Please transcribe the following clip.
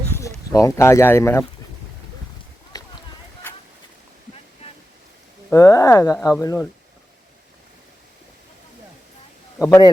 สองตายายมาครับ เออก็เอาไปโลด ก็บ่ได้